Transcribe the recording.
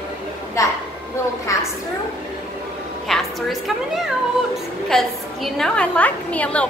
That little pass-through. Pass-through is coming out because you know I like me a little.